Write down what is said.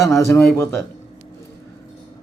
నాశనం అయిపోతారు.